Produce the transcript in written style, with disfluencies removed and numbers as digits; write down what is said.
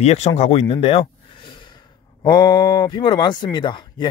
리액션 가고 있는데요. 피모로 많습니다. 예.